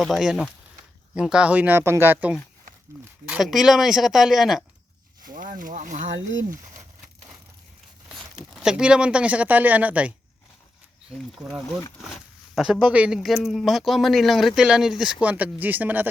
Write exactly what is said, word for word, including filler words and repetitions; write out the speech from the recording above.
Kababayan, oh. Yung kahoy na panggatong. Tagpila man isa katali ana. Kuan wa mahalin. Tagpila man tang isa katali ana tay. Singko ra gud. Ah, sa bagay inigan mga kuan man ilang retail ani dito sa kuan tag G's naman ata.